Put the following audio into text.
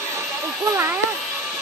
你过来啊！